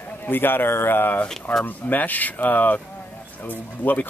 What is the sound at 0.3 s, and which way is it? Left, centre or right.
A man's voice, left.